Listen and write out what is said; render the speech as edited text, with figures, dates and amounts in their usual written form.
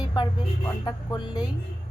পারবে কন্ট্যাক্ট করলেই।